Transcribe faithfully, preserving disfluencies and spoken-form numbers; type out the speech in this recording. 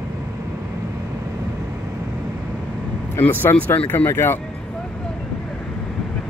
And the sun's starting to come back out.